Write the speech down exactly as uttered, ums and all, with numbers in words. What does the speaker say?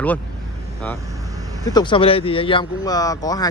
Luôn. Đó. Tiếp tục sang bên đây thì anh em cũng có hai.